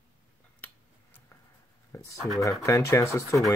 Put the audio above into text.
Let's see, we have 10 chances to win.